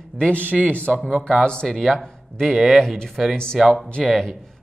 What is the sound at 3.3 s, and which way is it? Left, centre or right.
Speech, centre.